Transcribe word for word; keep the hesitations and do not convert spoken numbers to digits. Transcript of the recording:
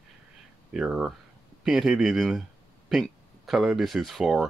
They're painted in pink color. This is for